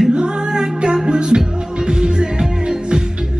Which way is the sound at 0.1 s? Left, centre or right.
Right.